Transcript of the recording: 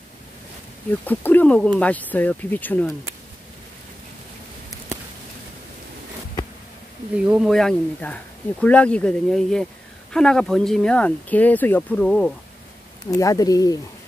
이거 국 끓여 먹으면 맛있어요. 비비추는. 이제 요 모양입니다. 이 군락이거든요. 이게 하나가 번지면 계속 옆으로 야들이.